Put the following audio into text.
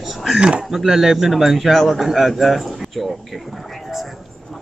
Magla-live na naman siya, wag ang aga. Okay.